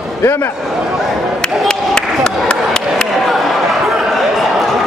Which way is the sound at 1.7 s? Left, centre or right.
Centre.